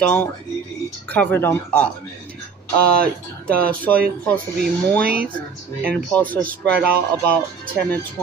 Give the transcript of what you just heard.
Don't cover them up. The soil is supposed to be moist and supposed to spread out about 10 to